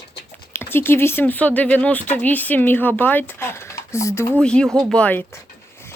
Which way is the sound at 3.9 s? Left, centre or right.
Left.